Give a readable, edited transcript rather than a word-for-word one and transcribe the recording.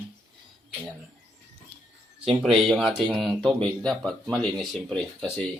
Ayan. Siyempre, yung ating tubig dapat malinis siyempre kasi.